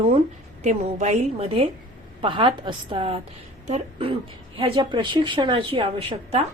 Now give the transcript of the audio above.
ते मोबाईलमध्ये पाहत असतात. तर ह्या ज्या प्रशिक्षणाची आवश्यकता.